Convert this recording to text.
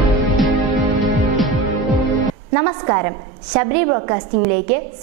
നമസ്കാരം, ശബരി ബ്രോഡ്കാസ്റ്റിംഗിലേക്ക്.